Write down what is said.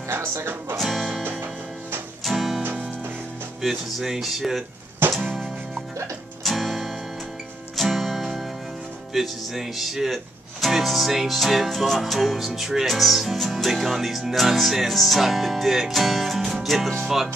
Kind of second above. Bitches ain't shit. Bitches ain't shit. Bitches ain't shit but hoes and tricks. Lick on these nuts and suck the dick. Get the fuck.